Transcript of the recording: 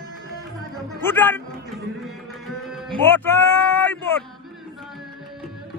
Ku daan mbootoy mboot.